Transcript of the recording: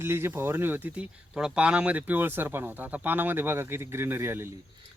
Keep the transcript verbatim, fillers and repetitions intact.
जी फवारणी होती ती थोडा पानामध्ये पिवळसरपणा होता. आता पानामध्ये बघा किती ग्रीनरी आलेली.